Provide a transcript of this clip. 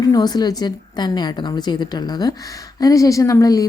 Nozzle വെച്ച് തന്നെയാട്ടോ നമ്മൾ ചെയ്തിട്ടുള്ളത്. അതിനുശേഷം നമ്മൾ